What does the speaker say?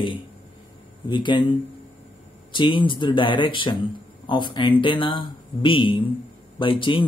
We can change the direction of antenna beam by changing.